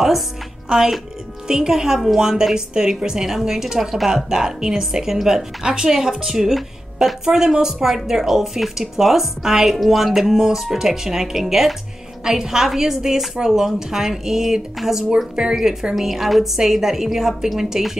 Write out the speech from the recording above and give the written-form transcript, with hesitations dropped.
I think I have one that is 30%. I'm going to talk about that in a second, but actually I have two. But for the most part, they're all 50 plus. I want the most protection I can get. I have used this for a long time. It has worked very good for me. I would say that if you have pigmentation